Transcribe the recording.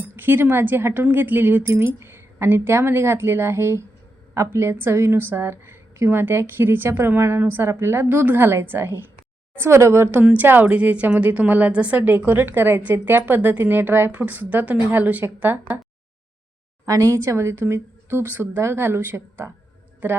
खीर माझी हटून घेतलेली होती मी आणि त्यामध्ये घातलेलं आहे आपल्या चवीनुसार किंवा त्या खिरीच्या प्रमाणानुसार आपल्याला दूध घालायचं आहे. त्याचबरोबर तुमच्या आवडीच्या याच्यामध्ये तुम्हाला जसं डेकोरेट करायचे त्या पद्धतीने ड्रायफ्रूटसुद्धा तुम्ही घालू शकता आणि ह्याच्यामध्ये तुम्ही तूपसुद्धा घालू शकता. तर.